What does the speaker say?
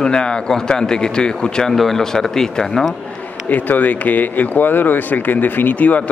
Una constante que estoy escuchando en los artistas, ¿no? Esto de que el cuadro es el que en definitiva